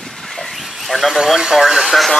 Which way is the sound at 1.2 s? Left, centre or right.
Centre.